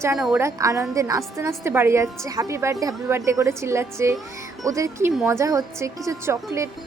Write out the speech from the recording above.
জানো, ওরা আনন্দে নাচতে নাচতে বাড়ি যাচ্ছে, happy birthday happy birthday করে চিল্লাচ্ছে। ওদের কি মজা হচ্ছে। কিছু চকলেট।